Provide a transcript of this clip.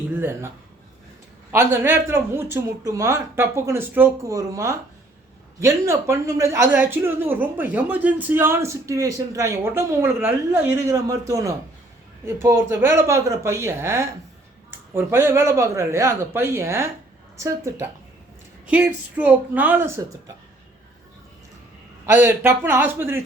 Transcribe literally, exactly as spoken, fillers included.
இல்லைன்னா அந்த நேரத்தில் மூச்சு முட்டுமா, டப்புக்குன்னு ஸ்ட்ரோக்கு வருமா, என்ன பண்ண முடியாது. அது ஆக்சுவலி வந்து ஒரு ரொம்ப எமர்ஜென்சியான சுச்சுவேஷன்றாங்க. உடம்பு உங்களுக்கு நல்லா இருக்கிற மாதிரி தோணும். இப்போ ஒருத்தர் வேலை பார்க்குற பையன், ஒரு பையன் வேலை பார்க்குறான் இல்லையா, அந்த பையன் செத்துட்டான், ஹீட் ஸ்ட்ரோக்னால செத்துட்டான். அது டப்புன்னு ஆஸ்பத்திரி.